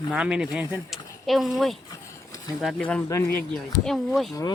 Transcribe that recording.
મામીની ભેંસ છે ને. એવું હોય. મેં તો આટલી વારમાં દોન વી ગઈ હોય. એવું હોય.